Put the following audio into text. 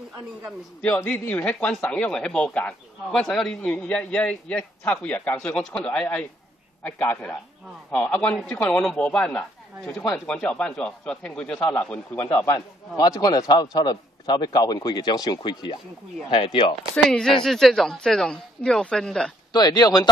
按呢敢毋是？对，你因为彼管送养的，彼无仝，管送养你因为伊爱插几啊工，所以讲这款就爱加起来。吼，啊，阮这款我拢无挽啦，像这款这款才有挽，就天开就差6分开，阮才有挽。啊，这款就差欲9分开去，这种伤开去啊。嘿，对。所以你就是这种6分的。对，6分。